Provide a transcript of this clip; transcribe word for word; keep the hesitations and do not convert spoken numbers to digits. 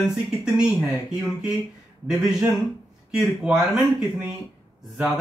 कितनी है, कि उनकी डिवीजन की रिक्वायरमेंट कितनी ज्यादा।